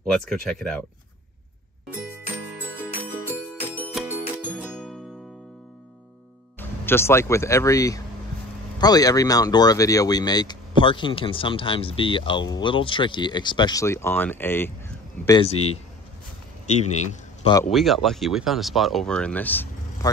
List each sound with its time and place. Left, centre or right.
0.0 s speech: centre
3.3 s music: centre
6.6 s speech: centre
16.6 s a man's voice: left
17.6 s speech: centre